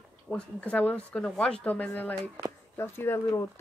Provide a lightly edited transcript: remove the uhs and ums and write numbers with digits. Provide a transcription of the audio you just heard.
Was because I was gonna wash them, and then like y'all see that little